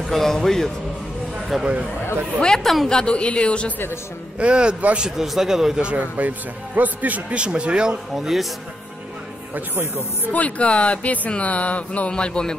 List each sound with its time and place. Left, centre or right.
0.0 s speech: centre
1.6 s a man's voice: right
2.4 s a woman's voice: centre
2.9 s speech: centre
4.4 s a man's voice: right
5.1 s a man's voice: centre
5.8 s a man's voice: right
7.3 s a man's voice: right
8.2 s a man's voice: centre
10.2 s speech: left
12.1 s speech: centre